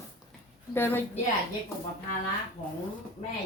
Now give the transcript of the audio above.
เดินมา เนี่ยเจ๊กบภาระของแม่